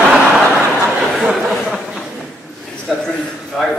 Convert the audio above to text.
Ist natürlich die Frage,